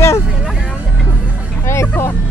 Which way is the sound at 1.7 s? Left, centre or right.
Left.